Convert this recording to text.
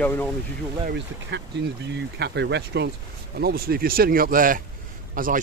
Going on as usual. There is the Captain's View Cafe restaurant, and obviously if you're sitting up there, as I